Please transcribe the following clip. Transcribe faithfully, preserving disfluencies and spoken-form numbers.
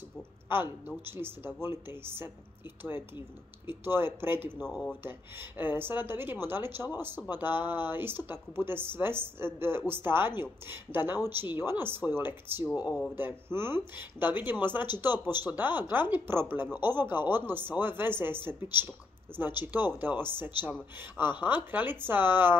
Ali naučili ste da volite i sebe i to je divno. I to je predivno ovde. E, sada da vidimo da li će ova osoba da isto tako bude sve u stanju da nauči i ona svoju lekciju ovde. Hm? Da vidimo, znači to, pošto da, glavni problem ovoga odnosa, ove veze je sebičluk. Znači, to ovde osjećam. Aha, kraljica.